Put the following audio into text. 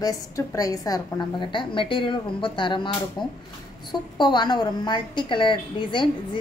Best ப்ரைஸாக இருக்கும். நம்மக்கிட்ட மெட்டீரியலும் ரொம்ப தரமாக இருக்கும். சூப்பரான ஒரு multi colour design.